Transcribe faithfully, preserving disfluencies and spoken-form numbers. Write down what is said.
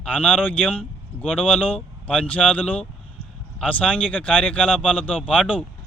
అనారోగ్యం, గొడవలు, పంచాదులు, అసాంఘిక కార్యకలాపాలతో పాటు.